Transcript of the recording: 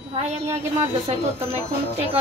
ভাই, আমি আগে মাদ্রাসায় পড়তাম, এখন টাকা।